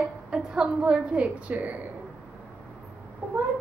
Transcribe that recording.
A Tumblr picture. What?